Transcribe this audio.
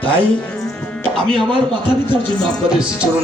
তাই আমি আমার মাতা পিতার জন্য আপনাদের শ্রীচরণ।